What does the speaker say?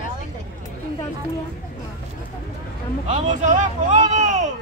¡Vamos abajo, vamos!